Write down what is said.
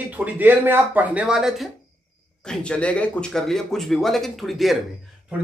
थोड़ी देर में आप पढ़ने वाले थे, कहीं चले गए, कुछ कर लिए, कुछ भी हुआ, लेकिन थोड़ी देर में।